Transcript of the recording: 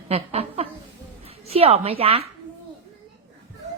ขี้ออกไหมจ๊ะ